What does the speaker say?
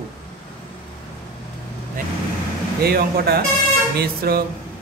এই অঙ্কটা মিশ্র।